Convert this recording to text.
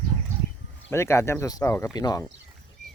บรรยากาศยามเช้าๆครับพี่น้อง